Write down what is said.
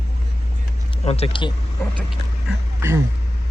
Отакі.